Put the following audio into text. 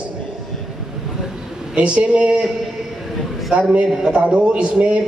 ऐसे में सर मैं बता दूं, इसमें।